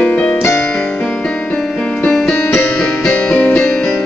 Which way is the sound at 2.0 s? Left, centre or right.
Centre.